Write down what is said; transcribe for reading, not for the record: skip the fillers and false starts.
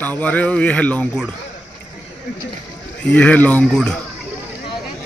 Tower है, ये है लॉन्गवुड, ये है लॉन्गवुड।